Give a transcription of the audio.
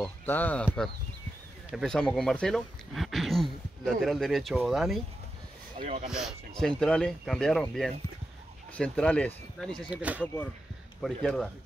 ¿Está, Fer? Empezamos con Marcelo. Lateral derecho, Dani. Habíamos cambiado. Centrales, cambiaron, bien. Centrales. Dani se siente mejor por izquierda.